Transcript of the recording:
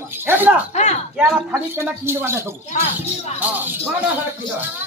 ଏ ପିଲା, ହଁ। ୟାର ଥାଲି କେନ୍ତା କିଣିଦେବା ଦେଖ। ହଁ। ହଁ, କଣ କିଣିଦେବା?